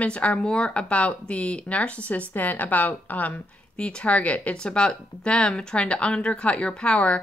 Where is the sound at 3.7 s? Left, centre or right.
Left.